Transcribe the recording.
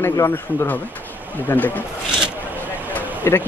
এগুলো অনেক সুন্দর হবে ডিজাইন দেখেন। এটা কি?